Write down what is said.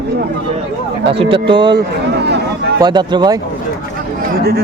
বাছুরটা তোল। কয় দাঁত রে ভাই?